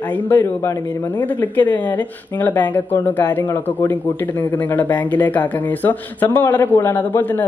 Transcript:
50 രൂപയാണ് മിനിമം. നിങ്ങൾക്ക് ക്ലിക്ക് ചെയ്ത് കഴിഞ്ഞാൽ നിങ്ങളുടെ ബാങ്ക് അക്കൗണ്ടും കാര്യങ്ങളൊക്കെ കൂടി കൂട്ടിയിട്ട് നിങ്ങൾക്ക് നിങ്ങളുടെ ബാങ്കിലേക്ക് ആക്കാൻ കഴിയും. സോ സംഭവം വളരെ കൂളാണ്. അതുപോലെ തന്നെ.